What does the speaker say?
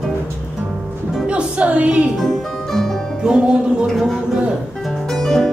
Eu sei que o mundo murmura.